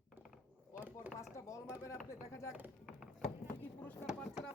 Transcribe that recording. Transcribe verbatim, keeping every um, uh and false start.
পরপর পাঁচটা বল মারবেন আপনি, দেখা যাক কি কি পুরস্কার পাচ্ছেন।